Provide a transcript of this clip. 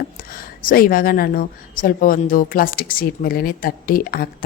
So ಇವಾಗ ನಾನು ಸ್ವಲ್ಪ ಒಂದು ಪ್ಲಾಸ್ಟಿಕ್ ಶೀಟ್ ಮೇಲೇ ತಟ್ಟಿ ಹಾಕ್ತಾ.